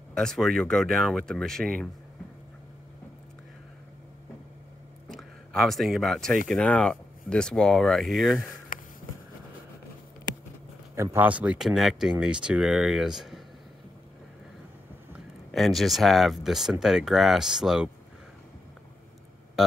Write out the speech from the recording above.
That's where you'll go down with the machine. I was thinking about taking out this wall right here and possibly connecting these two areas and just have the synthetic grass slope.